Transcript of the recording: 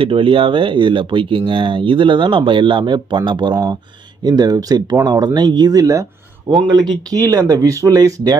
வழியாகவே இதில் போய்க்குங்க. இதில் தான் நம்ம எல்லாமே பண்ண போகிறோம். இந்த வெப்சைட் போன உடனே இதில் உங்களுக்கு கீழே அந்த விஷுவலைஸ்.